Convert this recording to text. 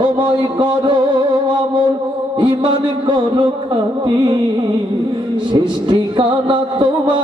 সময় করো আমল, ইমান করো খাঁটি, শেষ ঠিকানা তোমার।